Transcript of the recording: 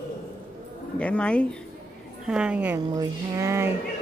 Giải mấy? 2012.